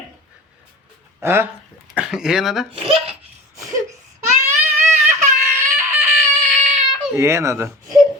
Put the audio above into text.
ಆ? ಏನದ? ಏನದು?